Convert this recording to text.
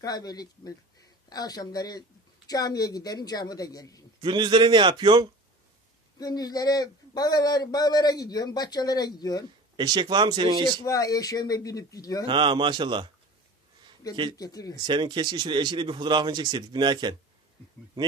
Kahvelik, akşamları camiye giderim, camide gelirim. Gündüzleri ne yapıyorsun? Gündüzlere bağlara gidiyorum, bahçelere gidiyorum. Eşek var mı senin? Eşek var, eşeğime binip gidiyorum. Ha maşallah. Götürüp getiriyorum. Senin keşke şöyle eşeğiyle bir fotoğrafını çekseydik binerken. Ne?